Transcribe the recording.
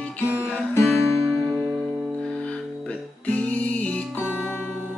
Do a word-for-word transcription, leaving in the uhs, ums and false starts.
Ka lang. Ba't di ko